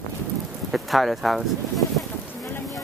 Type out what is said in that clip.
At Tyler's house.